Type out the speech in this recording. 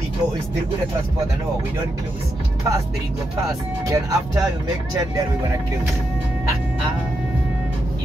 Oh, it's the good transport. No, we don't close. Pass, there you go, pass. Then after you make 10, then we're gonna close.